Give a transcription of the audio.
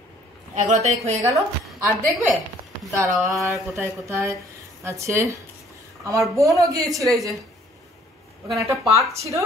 11 তারিখ হয়ে গেল। আর দেখবে, দাঁড়াও, আর কোথায় কোথায় আছে। আমার বোনও গিয়েছিল, এই যে ওখানে একটা পার্ক ছিল।